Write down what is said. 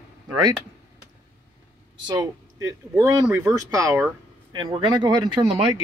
Right? So we're on reverse power, and we're going to go ahead and turn the mic